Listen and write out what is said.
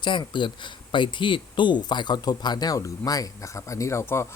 จ้งเตือนไปที่ตู้ Fire Control Panel หรือไม่นะครับ อันนี้เราก็